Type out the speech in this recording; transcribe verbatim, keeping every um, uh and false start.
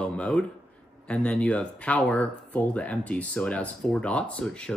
Mode. And then you have power full to empty. So it has four dots, so it shows.